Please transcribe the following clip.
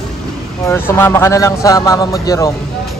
Or sumama ka na lang sa mama mo, Jerome.